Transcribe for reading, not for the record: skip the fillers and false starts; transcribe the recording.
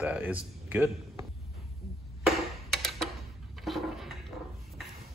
That is good.